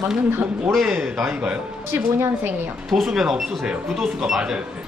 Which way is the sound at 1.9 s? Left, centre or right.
Right.